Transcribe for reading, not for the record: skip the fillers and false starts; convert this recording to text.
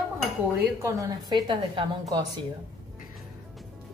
Vamos a cubrir con unas fetas de jamón cocido.